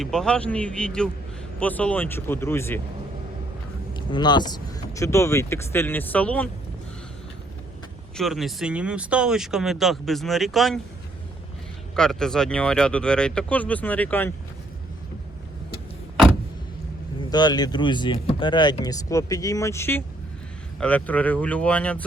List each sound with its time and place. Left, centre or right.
0.0 s speech: centre
3.9 s speech: centre
8.1 s speech: centre
11.9 s speech: centre
17.2 s speech: centre